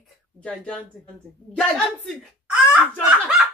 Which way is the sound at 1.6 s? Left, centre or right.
Centre.